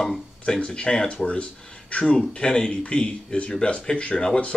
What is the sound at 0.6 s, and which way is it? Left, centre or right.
Speech, left.